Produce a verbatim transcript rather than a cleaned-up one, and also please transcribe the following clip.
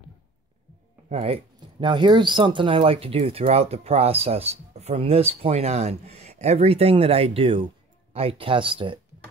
All right, now here's something I like to do throughout the process. From this point on, everything that I do, I test it.